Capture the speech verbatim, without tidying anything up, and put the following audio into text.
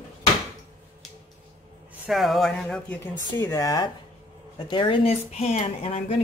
So I don't know if you can see that, but they're in this pan, and I'm gonna